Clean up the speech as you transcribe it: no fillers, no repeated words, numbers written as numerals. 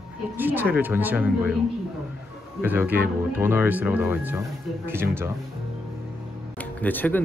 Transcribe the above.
시체를 전시하는 거예요. 그래서 여기에 뭐 donors라고 나와 있죠. 기증자. 근데 최근